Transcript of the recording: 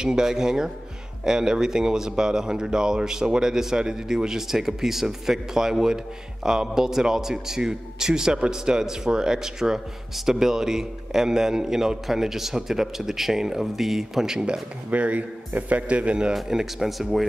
Bag hanger, and everything was about $100. So what I decided to do was just take a piece of thick plywood, bolt it all to two separate studs for extra stability, and then, you know, kind of just hooked it up to the chain of the punching bag. Very effective and inexpensive way.